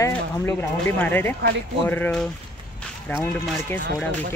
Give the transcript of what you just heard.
हम लोग राउंड ही मार रहे थे और राउंड मार के सोडा पी के।